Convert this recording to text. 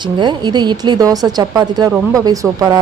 இது இட்லி, தோசை, சப்பாத்திக்கெலாம் ரொம்பவே சூப்பராக.